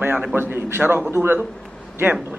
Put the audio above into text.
Mayang mereka sendiri. Bersyarah tu pula tu. Jam.